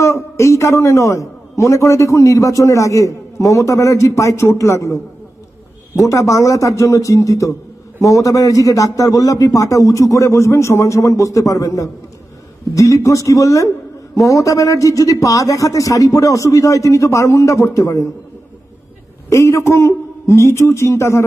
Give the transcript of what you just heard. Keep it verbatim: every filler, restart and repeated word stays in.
এই কারণে নয়, মনে করে দেখুন নির্বাচনের আগে মমতা ব্যানার্জির পায়ে চোট লাগলো, গোটা বাংলা তার জন্য চিন্তিত। মমতা ব্যানার্জিকে ডাক্তার বলল আপনি পাটা উঁচু করে বসবেন, সমান সমান বসতে পারবেন না। দিলীপ ঘোষ কি বললেন? মমতা ব্যানার্জির যদি পা দেখাতে শাড়ি পরে অসুবিধা হয় তিনি তো বারমুন্ডা পড়তে পারেন। এইরকম নিচু চিন্তাধারা।